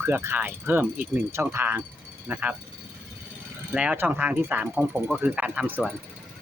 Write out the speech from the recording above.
เครือข่ายเพิ่มอีกหนึ่งช่องทางนะครับ แล้วช่องทางที่ 3 ของผมก็คือการทำสวน